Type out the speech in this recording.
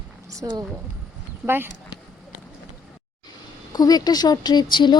So bye. খুবই একটা short trip ছিল।